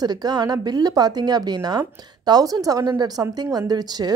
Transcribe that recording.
இருக்குது. ஆனால் பில்லு பார்த்தீங்க அப்படின்னா 1700 சம்திங் வந்துடுச்சு.